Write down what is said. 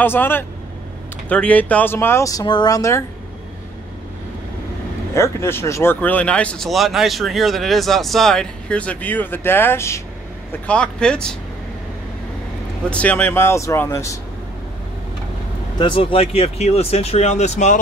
Miles on it, 38,000 miles, somewhere around there. Air conditioners work really nice. It's a lot nicer in here than it is outside. Here's a view of the dash, the cockpit. Let's see how many miles are on this. Does look like you have keyless entry on this model.